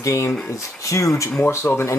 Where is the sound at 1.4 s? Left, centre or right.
Left.